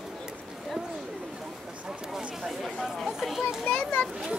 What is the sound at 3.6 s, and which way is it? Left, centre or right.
Children playing, left.